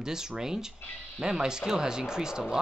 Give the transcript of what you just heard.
This range, man, my skill has increased a lot.